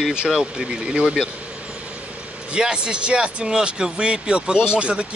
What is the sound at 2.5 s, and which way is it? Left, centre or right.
Speech, right.